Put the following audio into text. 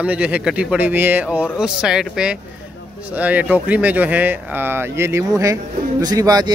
सामने जो है कटी पड़ी हुई है और उस साइड पे ये टोकरी में जो है ये लीमू है। दूसरी बात ये।